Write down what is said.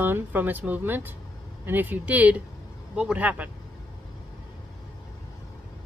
From its movement? And if you did, what would happen?